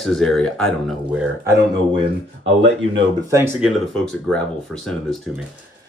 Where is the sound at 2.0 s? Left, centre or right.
Right.